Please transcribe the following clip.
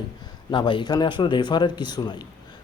না ভাই, এখানে আসলে রেফারের কিছু নাই।